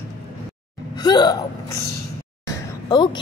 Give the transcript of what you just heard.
Okay.